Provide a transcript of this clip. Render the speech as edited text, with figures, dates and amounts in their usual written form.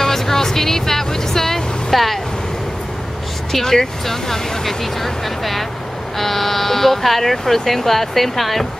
Was a girl skinny, fat, would you say? Fat. Teacher. Don't tell me. Okay, teacher, kind of fat. We both had her for the same class, same time.